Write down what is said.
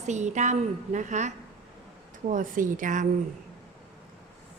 สีดำนะคะ ถั่วสีดำ